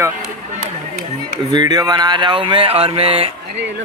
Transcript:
Video बना रहा हूँ मैं और मैं।